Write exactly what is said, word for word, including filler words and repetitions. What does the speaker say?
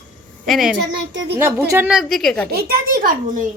এনে এনে। বুচার নাইফটা দিয়ে না, বুচার নাইফ দিয়ে কে কাটে? এটা দিয়ে কাটবো না।